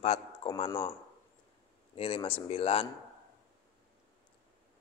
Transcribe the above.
4,0. Ini 59.